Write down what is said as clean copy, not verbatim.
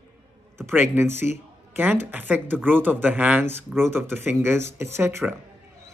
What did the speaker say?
The pregnancy can affect the growth of the hands, growth of the fingers, etc.